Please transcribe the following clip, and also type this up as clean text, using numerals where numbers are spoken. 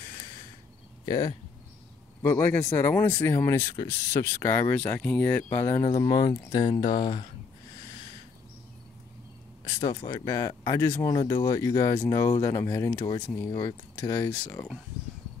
Yeah. But like I said, I want to see how many subscribers I can get by the end of the month and stuff like that. I just wanted to let you guys know that I'm heading towards New York today, so.